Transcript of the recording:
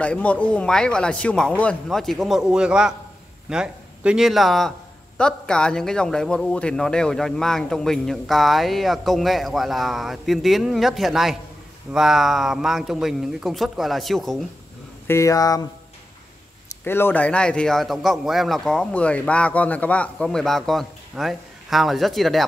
Đẩy 1U máy gọi là siêu mỏng luôn, nó chỉ có 1U thôi các bác. Đấy. Tuy nhiên là tất cả những cái dòng đẩy 1U thì nó đều mang trong mình những cái công nghệ gọi là tiên tiến nhất hiện nay và mang trong mình những cái công suất gọi là siêu khủng. Thì cái lô đẩy này thì tổng cộng của em là có 13 con rồi các bác, có 13 con. Đấy, hàng là rất chi là đẹp.